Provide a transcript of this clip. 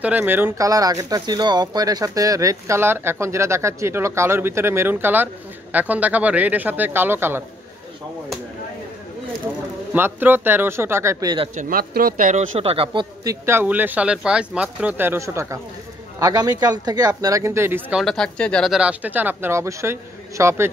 ভিতরে maroon colour, আগেরটা ছিল অফ হোয়াইটের সাথে রেড কালার, এখন যেটা দেখাচ্ছি এটা হলো কালোর ভিতরে মেরুন কালার, এখন দেখাবো রেডের সাথে কালো কালার। মাত্র 1300 টাকায় পেয়ে যাচ্ছেন, মাত্র 1300 টাকা। প্রত্যেকটা উলের শালের প্রাইস মাত্র 1300 টাকা। আগামীকাল থেকে আপনারা কিন্তু এই ডিসকাউন্টটা থাকছে। যারা যারা আসতে চান আপনারা অবশ্যই শপে।